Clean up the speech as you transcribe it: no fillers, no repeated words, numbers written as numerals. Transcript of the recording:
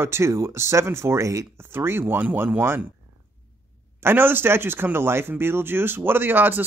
2-748-3111. I know the statues come to life in Beetlejuice. What are the odds this